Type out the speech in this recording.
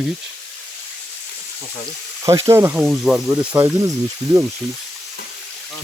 Hiç. Bakalım. Kaç tane havuz var böyle saydınız mı hiç biliyor musunuz?